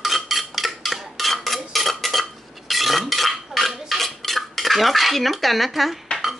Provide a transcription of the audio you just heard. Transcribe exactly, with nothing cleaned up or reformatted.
เดี๋ยวกินนำกันนะคะ